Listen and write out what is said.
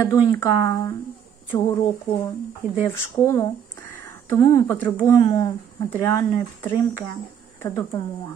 Донька цього року йде в школу, тому ми потребуємо матеріальної підтримки та допомоги.